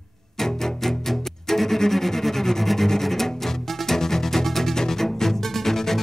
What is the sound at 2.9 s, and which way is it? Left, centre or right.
Music, centre.